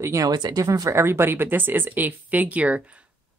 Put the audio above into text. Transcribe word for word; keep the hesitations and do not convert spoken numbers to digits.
You know, it's different for everybody, but this is a figure.